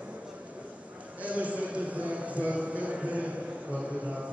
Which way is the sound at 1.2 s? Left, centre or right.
Right.